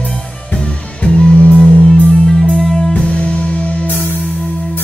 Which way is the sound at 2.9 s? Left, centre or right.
Left.